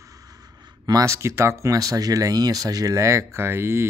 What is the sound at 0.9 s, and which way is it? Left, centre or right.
Speech, right.